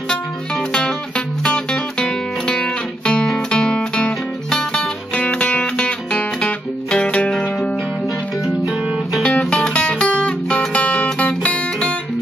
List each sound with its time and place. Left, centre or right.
0.7 s music: centre
9.3 s music: centre